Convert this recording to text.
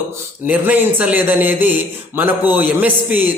నిర్ణయించలేదనేది మనకు ఎంఎస్పి.